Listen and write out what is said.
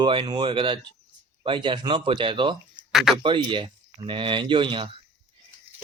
એનું હોય, કદાચ બાય ચાન્સ ન પહોંચાય તો એમ કે પડી જાય. અને જો અહીંયા.